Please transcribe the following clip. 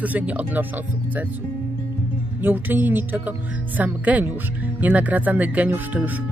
Którzy nie odnoszą sukcesu. Nie uczyni niczego sam geniusz, nienagradzany geniusz to już